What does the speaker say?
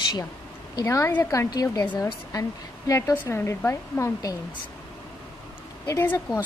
Russia. Iran is a country of deserts and plateaus surrounded by mountains. It has a coast.